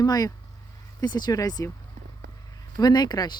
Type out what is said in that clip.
Маю тисячу разів. Ви найкращі.